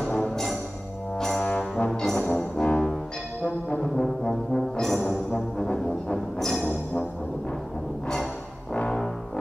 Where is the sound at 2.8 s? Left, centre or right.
Centre.